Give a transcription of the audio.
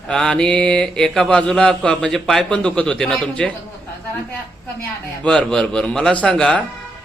आणि एका बाजूला म्हणजे पाय पण दुखत होते ना तुमचे? पाय पण दुखत होता. जरा त्या कमी आलाय आता. बर बर बर मला सांगा.